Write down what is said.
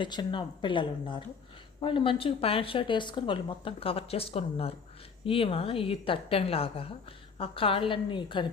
చిన్న పిల్లలు ఉన్నారు. వాళ్ళు మంచిగా ప్యాంట్ షర్ట్ వేసుకొని వాళ్ళు మొత్తం కవర్ చేసుకొని ఉన్నారు. ఈమె ఈ తట్టెంలాగా ఆ కాళ్ళన్నీ.